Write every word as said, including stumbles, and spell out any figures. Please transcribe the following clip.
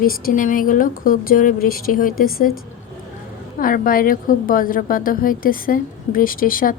বৃষ্টি নেমে গেল, খুব জোরে বৃষ্টি হইতেছে আর বাইরে খুব বজ্রপাতও হইতেছে। বৃষ্টির সাথে।